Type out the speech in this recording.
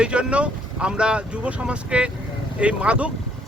এই জন্য আমরা যুব সমাজকে এই মাদক